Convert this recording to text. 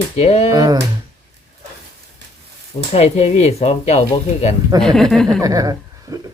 7 เออ อุทัยเทวีสองเจ้าบ่คือกันครับ